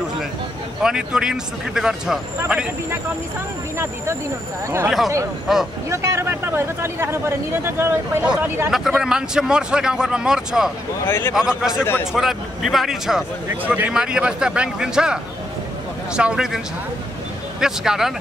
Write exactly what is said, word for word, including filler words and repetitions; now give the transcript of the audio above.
उसले, अनि त्यो ऋण स्वीकृत गर्छ। अनि बिना कमिसन बिना धितो दिनुहुन्छ। यो कारोबार तपाईँहरूको चलिराख्नु पर्यो निरन्तर, पहिला चलिराख्नु, नत्र भने मान्छे मर्छ, गाउँघरमा मर्छ। अब कसैको छोरा बिमारी छ, त्यो बिमारी अवस्था ब्याङ्क दिन्छ, साउनै दिन्छ। त्यसकारण।